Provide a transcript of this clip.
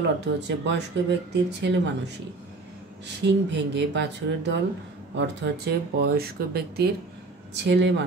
অর্থ হচ্ছে বয়স্ক ব্যক্তির ছেলে মানুষই। শিং ভেঙে বাছুরের দল অর্থ হচ্ছে বয়স্ক ব্যক্তির ছেলে।